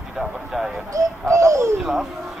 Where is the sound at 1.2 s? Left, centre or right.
Right.